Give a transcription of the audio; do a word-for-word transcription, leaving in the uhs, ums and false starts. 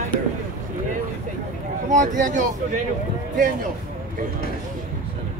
Come on, Daniel. Daniel. Daniel.